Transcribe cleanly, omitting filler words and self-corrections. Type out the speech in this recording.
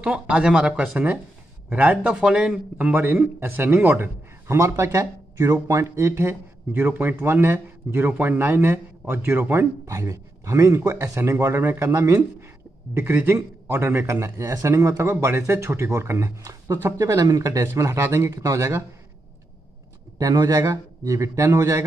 तो आज हमारा क्वेश्चन है write the following number in ascending order. हमारे पास क्या है, 0.8 है, 0.1 है, 0.9 है और 0.5 है। तो हमें इनको असेंडिंग ऑर्डर में करना, means decreasing order में करना है। असेंडिंग मतलब है बड़े से छोटी को करना है। तो सबसे पहले हम इनका डेसिमल हटा देंगे, कितना हो जाएगा, 10 हो जाएगा, ये भी 10 हो जाएगा।